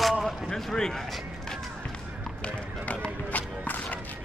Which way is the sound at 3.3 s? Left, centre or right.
Left.